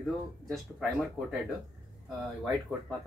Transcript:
ಇದು just primer coated, white coat ಮಾತ್ರ.